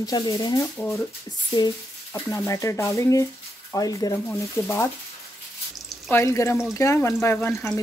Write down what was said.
चमचा ले रहे हैं और इससे अपना बैटर डालेंगे। ऑयल गर्म होने के बाद, ऑयल गर्म हो गया, one by one हम।